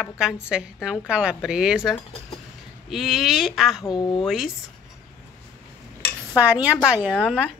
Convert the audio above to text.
Carne de sertão, calabresa e arroz, farinha baiana.